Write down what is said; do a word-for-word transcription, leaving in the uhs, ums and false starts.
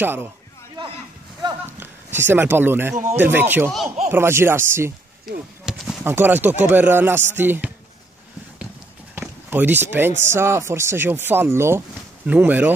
Ciaro sistema il pallone Del Vecchio, prova a girarsi, ancora il tocco per Nasti, poi dispensa, forse c'è un fallo, numero.